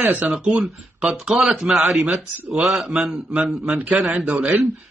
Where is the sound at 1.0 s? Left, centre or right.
Centre.